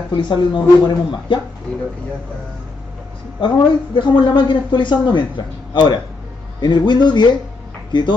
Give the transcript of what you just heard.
Actualizarlo y no nos demoremos más, ¿ya? Y lo que ya está. Hagámoslo ahí, dejamos la máquina actualizando mientras. Ahora, en el Windows 10, que todos